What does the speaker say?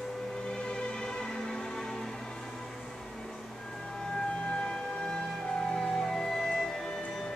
(no speech)